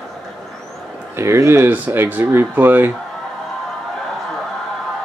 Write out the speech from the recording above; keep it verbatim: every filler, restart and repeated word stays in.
Here it is, exit replay.